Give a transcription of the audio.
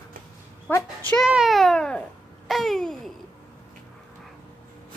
What chair? Hey.